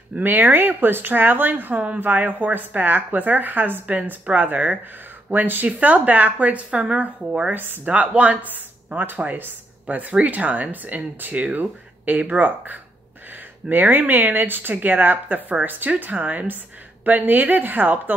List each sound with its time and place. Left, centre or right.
0.1 s a woman's voice: right
7.8 s a woman's voice: right
13.7 s a woman's voice: right